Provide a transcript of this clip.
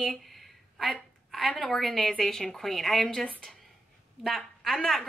I'm an organization queen. I am just that, I'm that